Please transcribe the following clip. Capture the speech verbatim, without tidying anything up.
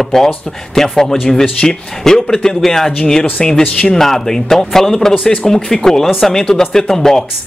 Propósito, tem a forma de investir. Eu pretendo ganhar dinheiro sem investir nada. Então, falando para vocês como que ficou o lançamento das Thetan Box.